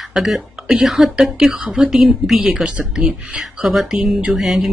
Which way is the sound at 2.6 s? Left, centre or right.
Centre.